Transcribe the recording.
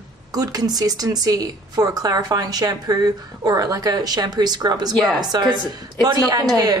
Good consistency for a clarifying shampoo or like a shampoo scrub as well. So body and hair.